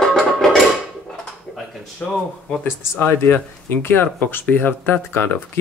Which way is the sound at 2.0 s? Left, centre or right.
Left.